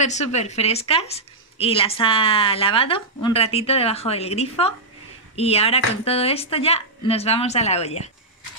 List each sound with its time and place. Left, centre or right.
0.0 s a woman's voice: centre